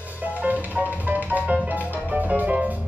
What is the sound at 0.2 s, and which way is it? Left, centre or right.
Music, right.